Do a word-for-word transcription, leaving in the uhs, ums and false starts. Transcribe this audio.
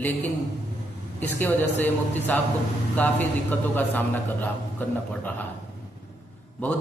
लेकिन इसके वजह से मुफ्ती साहब को काफ़ी दिक्कतों का सामना कर रहा करना पड़ रहा है। बहुत।